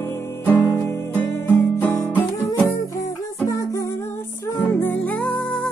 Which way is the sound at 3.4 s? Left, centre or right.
Left.